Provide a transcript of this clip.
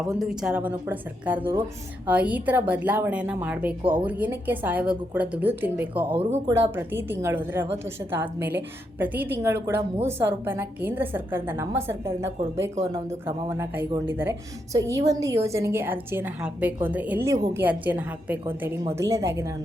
ಒಂದು ವಿಚಾರವನ್ನು ಕೂಡ ಸರ್ಕಾರದವರು ಈ ಥರ ಬದಲಾವಣೆಯನ್ನು ಮಾಡಬೇಕು. ಅವ್ರಿಗೇನಕ್ಕೆ ಸಾಯೋವರೆಗೂ ಕೂಡ ದುಡಿದು ತಿನ್ನಬೇಕು? ಅವ್ರಿಗೂ ಕೂಡ ಪ್ರತಿ ತಿಂಗಳು, ಅಂದರೆ 60 ವರ್ಷದ ಆದಮೇಲೆ ಪ್ರತಿ ತಿಂಗಳು ಕೂಡ 3,000 ರೂಪಾಯಿನ ಕೇಂದ್ರ ಸರ್ಕಾರದಿಂದ, ನಮ್ಮ ಸರ್ಕಾರದಿಂದ ಕೊಡಬೇಕು ಅನ್ನೋ ಒಂದು ಕ್ರಮವನ್ನು ಕೈಗೊಂಡಿದ್ದಾರೆ. ಸೊ ಈ ಒಂದು ಯೋಜನೆಗೆ ಅರ್ಜಿಯನ್ನು ಹಾಕಬೇಕು ಅಂದರೆ ಎಲ್ಲಿ ಹೋಗಿ ಅರ್ಜಿಯನ್ನು ಹಾಕಬೇಕು ಅಂತೇಳಿ ಮೊದಲನೇದಾಗಿ ನಾನು.